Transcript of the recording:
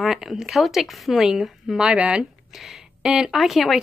Celtic Fling, my bad. And I can't wait.